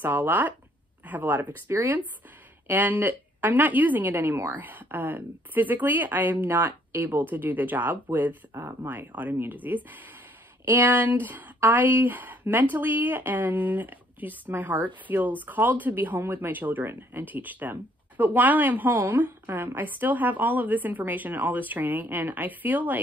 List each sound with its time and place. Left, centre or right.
0.0 s speech: right
1.7 s speech: right
2.7 s speech: right
4.6 s speech: right